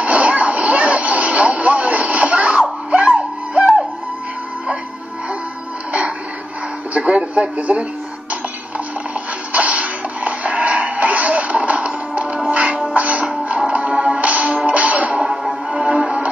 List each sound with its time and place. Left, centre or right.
0.0 s vehicle: right
3.1 s music: centre
6.9 s a sound: right
9.5 s music: right